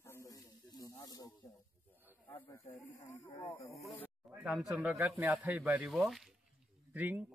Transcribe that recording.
Ramchandra Ghat ni Athaibari o Tring.